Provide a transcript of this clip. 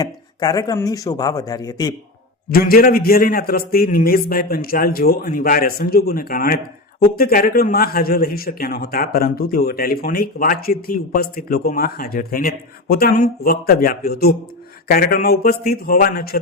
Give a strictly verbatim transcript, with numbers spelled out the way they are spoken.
કાર્યક્રમની શોભા વધારી હતી. જુંજેરા વિદ્યાલયના ટ્રસ્ટી નિમેશભાઈ પંચાલ, જેઓ અનિવાર્ય સંજોગોને કારણે ઉક્ત કાર્યક્રમમાં હાજર રહી શક્યા નહોતા, પરંતુ તેઓ ટેલિફોનિક વાતચીતથી ઉપસ્થિત લોકોમાં હાજર થઈને પોતાનું વક્તવ્ય આપ્યું હતું. કાર્યક્રમમાં ઉપસ્થિત હોવા ન છતાં.